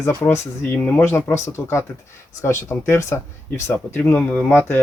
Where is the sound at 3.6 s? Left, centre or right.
Left.